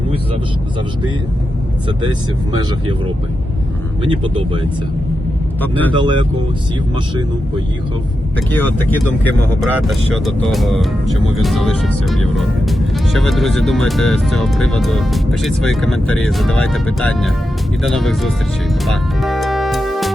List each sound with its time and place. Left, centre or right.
1.9 s speech: centre
4.0 s speech: centre
5.6 s speech: centre
5.9 s speech: centre
8.5 s speech: centre
18.9 s music: centre